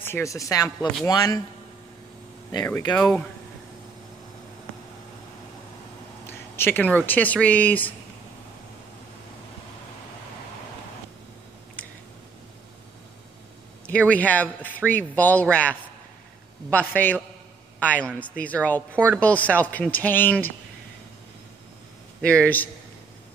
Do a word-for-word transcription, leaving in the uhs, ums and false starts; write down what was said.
Here's a sample of one. There we go. Chicken rotisseries. Here we have three Vollrath buffet islands. These are all portable, self-contained. There's